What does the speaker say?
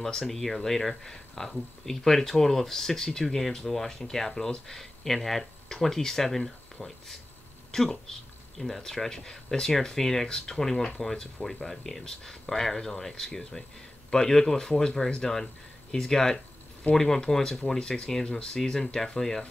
Less than a year later, who he played a total of 62 games with the Washington Capitals and had 27 points, 2 goals in that stretch. This year in Phoenix, 21 points in 45 games, or Arizona, excuse me. But you look at what Forsberg's done. He's got 41 points in 46 games in the season. Definitely a